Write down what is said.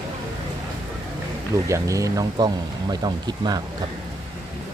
ลูกอย่างนี้น้องก้องไม่ต้องคิดมากครับ